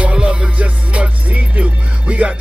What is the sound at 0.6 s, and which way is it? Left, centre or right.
Music, right.